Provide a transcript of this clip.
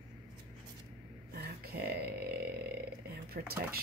Okay, and protection.